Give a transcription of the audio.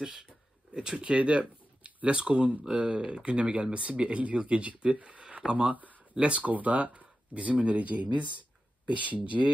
Türkiye'de Leskov'un gündeme gelmesi bir 50 yıl gecikti. Ama Leskov da bizim önereceğimiz 5.